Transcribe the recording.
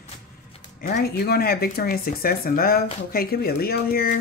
All right, you're going to have victory and success and love. Okay, could be a Leo here.